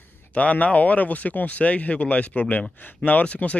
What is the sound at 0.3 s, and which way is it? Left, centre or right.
Speech, left.